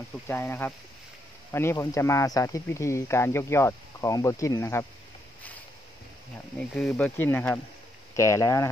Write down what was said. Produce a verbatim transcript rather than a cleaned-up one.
สุขใจนะครับ วันนี้ผมจะมาสาธิตวิธีการยกยอดของเบอร์กินนะครับ นี่คือเบอร์กินนะครับ แก่แล้วนะครับ